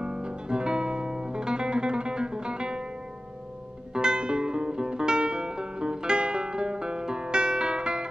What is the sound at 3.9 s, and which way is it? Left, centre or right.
Music, right.